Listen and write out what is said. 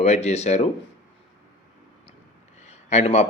Provide చేశారు. And మా